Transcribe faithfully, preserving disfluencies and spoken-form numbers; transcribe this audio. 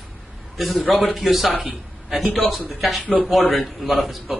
This is Robert Kiyosaki, and he talks of the cash flow quadrant in one of his books.